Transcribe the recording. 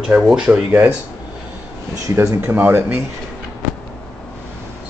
Which I will show you guys if she doesn't come out at me.